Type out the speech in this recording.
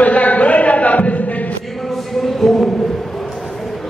Já ganha da presidente Dilma no segundo turno.